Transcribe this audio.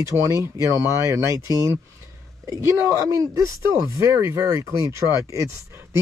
20, you know, my or 19. You know, I mean, this is still a very, very clean truck. It's the